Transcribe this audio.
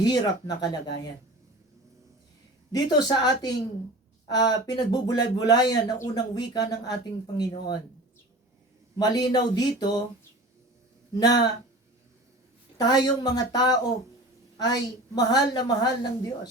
Mahirap na kalagayan. Dito sa ating pinagbubulay-bulayan ng unang wika ng ating Panginoon, malinaw dito na tayong mga tao ay mahal na mahal ng Diyos.